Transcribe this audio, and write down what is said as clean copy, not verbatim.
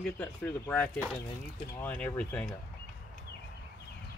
Get that through the bracket, and then you can line everything up.